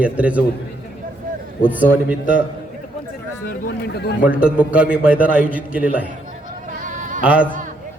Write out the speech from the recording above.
यात्रेचं उत्सवानिमित्त मलठण मुक्कामी मैदान आयोजित केलेलं आहे. आज.